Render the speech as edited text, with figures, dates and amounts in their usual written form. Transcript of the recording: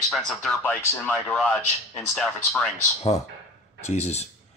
Expensive dirt bikes in my garage in Stafford Springs. Huh. Jesus.